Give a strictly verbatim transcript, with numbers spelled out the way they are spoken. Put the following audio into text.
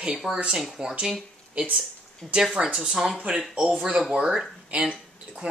Paper saying quarantine, it's different, so someone put it over the word and.